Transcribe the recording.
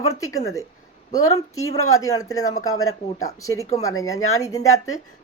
പ്രവർത്തിക്കുന്നത്. വെറും തീവ്രവാദി ഗണത്തിൽ നമുക്ക് അവരെ കൂട്ടാം. ശരിക്കും പറഞ്ഞു കഴിഞ്ഞാൽ ഞാൻ ഇതിന്റെ അകത്ത്